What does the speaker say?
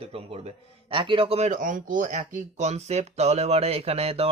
অতিক্রম করবে। একই রকমের অঙ্ক, একই কনসেপ্ট। তাহলে এবারে এখানে।